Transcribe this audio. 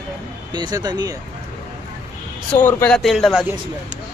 पैसे तो नहीं है। 100 रुपए का तेल डला दिया इसमें।